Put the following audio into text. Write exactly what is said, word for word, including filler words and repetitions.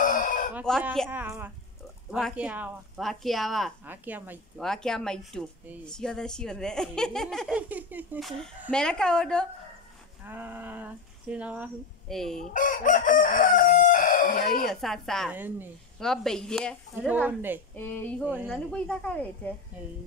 Wakia- Wakia. Wakia. Wakia. Wakia maitũ. Wa kĩa maitũ. Ĩĩ. Ciothe ciothe. Mere kaũndũ. Ah, twĩna wahu. Ĩĩ. Ndio hiyo sasa. Ĩni. Ng'ombe irie. Ihũne. Ĩĩ, ihũne na nĩguo ithakarĩte. Ĩĩ.